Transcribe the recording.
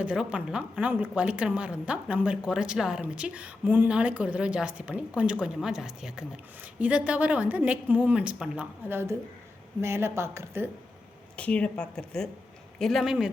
தடவை பண்ணலாம். ஆனால் உங்களுக்கு வலிக்கிற மாதிரி இருந்தால் நம்பர் குறைச்சில ஆரம்பித்து 3 நாளைக்கு ஒரு தடவை ஜாஸ்தி பண்ணி கொஞ்சம் கொஞ்சமாக ஜாஸ்தியாக்குங்க. இதை தவிர வந்து நெக் மூவ்மெண்ட்ஸ் பண்ணலாம். அதாவது மேலே பார்க்குறது, கீழே பார்க்குறது எல்லாமே.